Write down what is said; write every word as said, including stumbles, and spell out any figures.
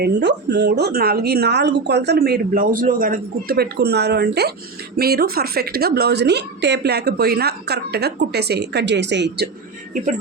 రెండు, మూడు, నాలుగు. ఈ నాలుగు కొలతలు మీరు బ్లౌజ్లో కనుక గుర్తుపెట్టుకున్నారు అంటే మీరు పర్ఫెక్ట్గా బ్లౌజ్ని టేప్ లేకపోయినా కరెక్ట్గా కుట్టేసే కట్ చేసేయచ్చు. ఇప్పుడు.